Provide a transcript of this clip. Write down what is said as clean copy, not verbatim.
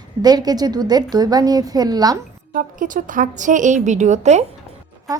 1.5 KG দুধের দই বানিয়ে ফেললাম। সব কিছু থাকছে এই ভিডিওতে।